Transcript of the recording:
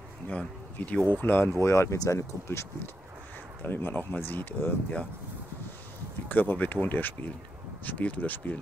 Ja, ein Video hochladen, wo er halt mit seinem Kumpel spielt. Damit man auch mal sieht, ja, wie körperbetont er spielt oder spielen.